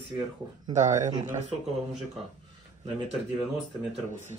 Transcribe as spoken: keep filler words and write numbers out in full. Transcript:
Сверху. И Да, М. на высокого мужика. На метр девяносто, метр восемьдесят.